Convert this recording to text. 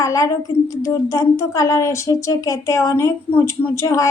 কালারও কিন্তু দুর্দান্ত কালার এসেছে, খেতে অনেক মুচমুচে হয়।